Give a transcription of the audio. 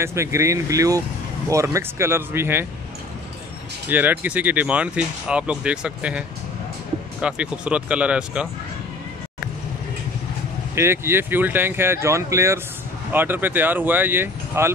इसमें green, blue और mix colours भी हैं। ये रेड किसी की डिमांड थी, आप लोग देख सकते हैं, काफ़ी खूबसूरत कलर है इसका। एक ये फ्यूल टैंक है, John players order पे तैयार हुआ है ये। आल।